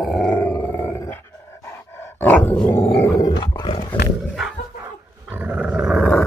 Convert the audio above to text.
(no speech)